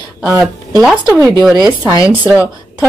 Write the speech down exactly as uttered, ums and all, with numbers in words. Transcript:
Last ଭିଡିଓରେ ସାଇନ୍ସର।